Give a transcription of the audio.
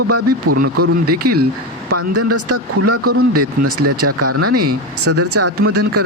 बाबी पूर्ण करून देखील पांदन रस्ता खुला करून देत नसल्याच्या कारणाने सदरचे आत्मदहन.